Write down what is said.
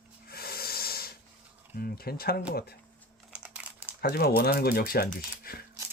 괜찮은 것 같아. 하지만 원하는 건 역시 안 주지.